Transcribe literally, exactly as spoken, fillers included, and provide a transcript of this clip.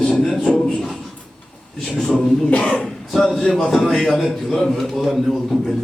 Sorumsuz. Hiçbir sorumluluğu yok. Sadece vatana ihanet diyorlar ama olan ne olduğu belli.